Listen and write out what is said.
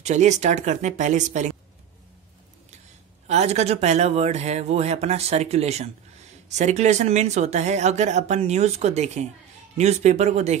चलिए स्टार्ट करते हैं पहले स्पेलिंग। आज का जो पहला वर्ड है वो है अपना circulation. Circulation means होता है अगर अपन न्यूज़ को देखें, न्यूज़पेपर को देखें।